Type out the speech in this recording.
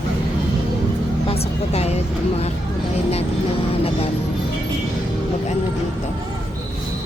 Pasok po tayo dito, mga kababayan natin na mag-ano dito.